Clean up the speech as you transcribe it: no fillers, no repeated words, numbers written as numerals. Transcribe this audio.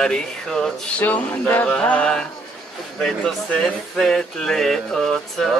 צריך עוד שום דבר בתוספת לאוצר.